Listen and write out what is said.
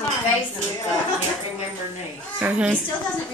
Faces, but I can't remember names. He still doesn't.